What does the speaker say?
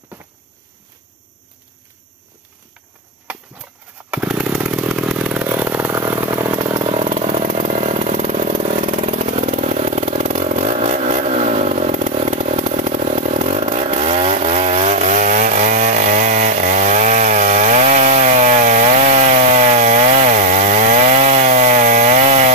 (no speech)